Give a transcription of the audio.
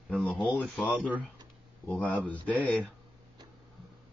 And the Holy Father will have his day.